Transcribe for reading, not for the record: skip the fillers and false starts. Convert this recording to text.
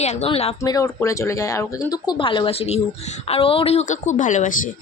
একদম লাফ মেরে ওর কোলে চলে যায়। আর ওকে কিন্তু খুব ভালোবাসে রিহু, আর ও রিহুকে খুব ভালোবাসে।